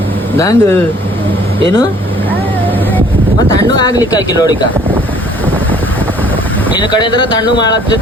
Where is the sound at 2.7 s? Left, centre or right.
Centre.